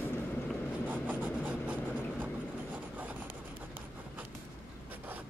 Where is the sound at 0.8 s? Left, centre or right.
Right.